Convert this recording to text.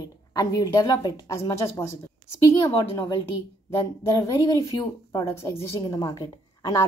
And we will develop it as much as possible. Speaking about the novelty, then there are very, very few products existing in the market, and our